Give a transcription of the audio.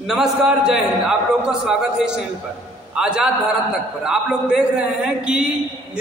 नमस्कार, जय हिंद। आप लोग का स्वागत है इस चैनल पर आज़ाद भारत तक पर। आप लोग देख रहे हैं कि।